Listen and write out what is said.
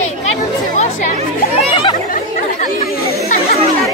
Caron cebolla.